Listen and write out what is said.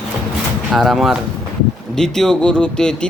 আর আমার দ্বিতীয় গরুতে।